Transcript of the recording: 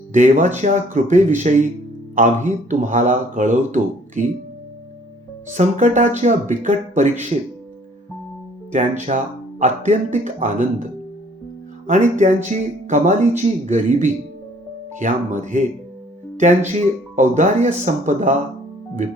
देवाच्या कृपेविषयी आम्ही तुम्हाला कळवतो की संकटाच्या बिकट परीक्षेत त्यांच्या आत्यंतिक आनंद आणि त्यांची कमालीची गरिबी यामध्ये त्यांची औदार्य संपदा.